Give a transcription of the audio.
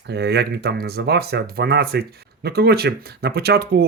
Як він там називався, 12. Ну, коротше, на початку.